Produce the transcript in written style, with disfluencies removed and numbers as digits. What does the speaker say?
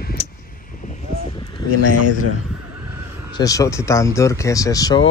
Ini itu. Sesuk ditandur, guys, sesuk.